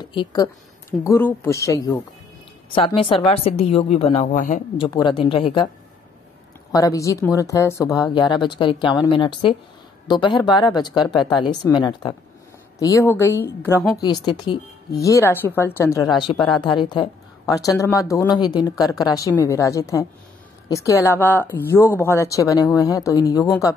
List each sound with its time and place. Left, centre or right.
0.0 s a woman's voice: centre
3.0 s speech: left
6.7 s a woman's voice: centre